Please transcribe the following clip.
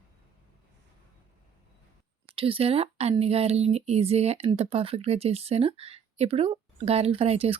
చూసారా, అన్ని గారెలని ఈజీగా ఎంత పర్ఫెక్ట్గా చేసేసానో. ఇప్పుడు గారెలు ఫ్రై చేసుకు.